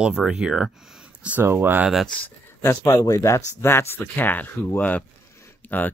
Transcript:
Oliver here. So that's by the way, that's the cat who